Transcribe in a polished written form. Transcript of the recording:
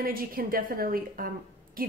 Energy can definitely give